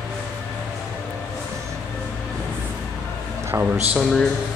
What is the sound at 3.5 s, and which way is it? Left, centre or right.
Speech, right.